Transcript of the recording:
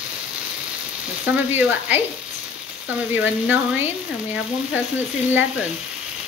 Now, some of you are 8, some of you are 9, and we have one person that's 11.